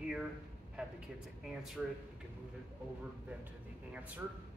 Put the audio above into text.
Here, have the kids answer it. You can move it over then to the answer.